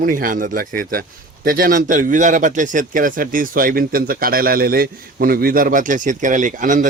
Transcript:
म्हणून ह्या अंदाज लक्षात घ्यायचा. त्याच्यानंतर विदर्भातल्या शेतकऱ्यासाठी सोयाबीन त्यांचं काढायला आलेलं आहे, म्हणून विदर्भातल्या शेतकऱ्याला एक आनंद.